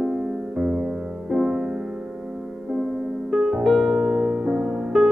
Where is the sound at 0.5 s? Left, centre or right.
Right.